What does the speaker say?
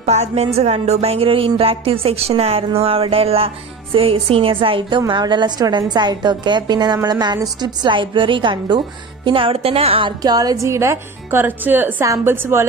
Departments കണ്ടു. ഭയങ്കര ഒരു ഇന്ററാക്റ്റീവ് സെക്ഷൻ ആയിരുന്നു അവിടെയുള്ള സീനിയേഴ്സ് ആയിട്ടും അവിടെയുള്ള സ്റ്റുഡൻസ് ആയിട്ടും ഒക്കെ. പിന്നെ നമ്മൾ മാനുസ്ക്രിപ്റ്റ്സ് ലൈബ്രറി കണ്ടു. പിന്നെ അവിടെ തന്നെ ആർക്കിയോളജിയുടെ കുറച്ച് സാമ്പിൾസ് പോലെ.